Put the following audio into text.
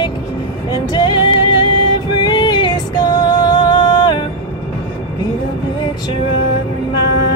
And every scar be the picture of my.